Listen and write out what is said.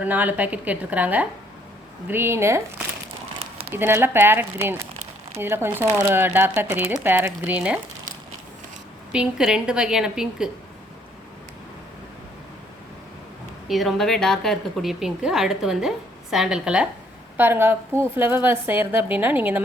4 packet கேட்டிருக்கிறாங்க. Green, இது நல்லா பேரட் க்ரீன். இதில் கொஞ்சம் ஒரு டார்க்காக தெரியுது farad green. Pink, ரெண்டு வகையான பிங்க்கு. இது ரொம்பவே டார்க்காக இருக்கக்கூடிய பிங்க்கு. அடுத்து வந்து சாண்டல் கலர். பாருங்கள், பூ ஃப்ளவர் வாஸ் செய்கிறது அப்படின்னா நீங்கள் இந்த